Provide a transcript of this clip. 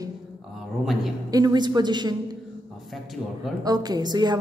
Romania. In which position? Factory worker. Okay, so you have